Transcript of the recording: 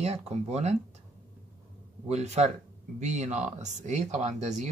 Component، والفرق B ناقص A طبعا ده 0.